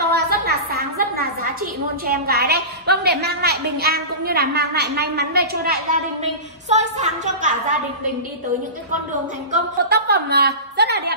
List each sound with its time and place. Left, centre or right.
0.0 s a woman's voice: right
9.5 s a woman's voice: right